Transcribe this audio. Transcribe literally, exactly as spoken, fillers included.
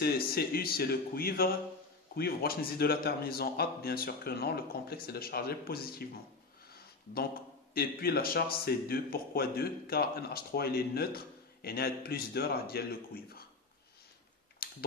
C U, c'est le cuivre. Cuivre, واش نزيدو la terminaison ate? Bien sûr que non, le complexe est chargé positivement. Donc, et puis la charge, c'est deux. Pourquoi deux? Car N H trois, il est neutre et N plus deux راه ديال le cuivre.